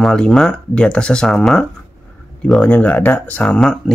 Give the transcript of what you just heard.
5, di atasnya sama, di bawahnya nggak ada, sama.